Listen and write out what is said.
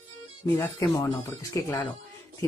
Mirad qué mono, porque es que claro,